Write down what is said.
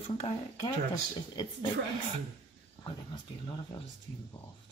Different characters. It's like, Drugs. Well, there must be a lot of LSD involved.